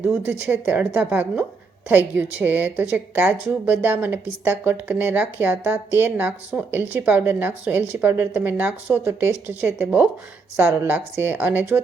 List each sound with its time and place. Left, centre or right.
0.0 s speech: right